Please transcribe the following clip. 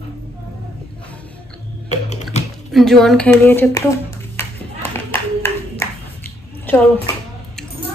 জোয়ান খেয়ে নিয়েছে একটু। চলো।